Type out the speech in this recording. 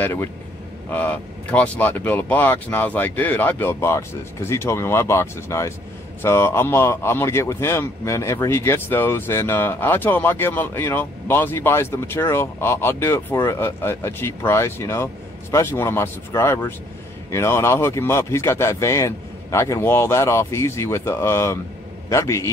That it would cost a lot to build a box, and I was like, dude, I build boxes, because he told me my box is nice. So I'm gonna get with him whenever he gets those, and I told him I'll give him, you know, as long as he buys the material, I'll do it for a cheap price, you know, especially one of my subscribers, you know, and I'll hook him up. He's got that van. I can wall that off easy with a, that'd be